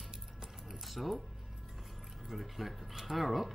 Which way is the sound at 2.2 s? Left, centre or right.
Centre.